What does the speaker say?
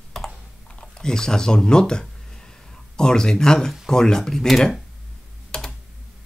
Esas dos notas ordenadas con la primera.